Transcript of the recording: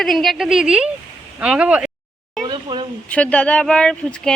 দিনকে একটা দিয়ে দিই আমাকে। ছোট দাদা আবার ফুচকা।